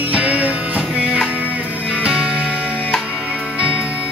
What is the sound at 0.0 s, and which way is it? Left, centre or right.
Music, right.